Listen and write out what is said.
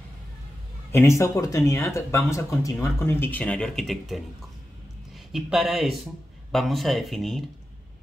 En esta oportunidad vamos a continuar con el diccionario arquitectónico y para eso vamos a definir